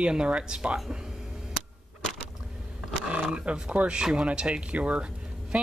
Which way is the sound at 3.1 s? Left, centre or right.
Right.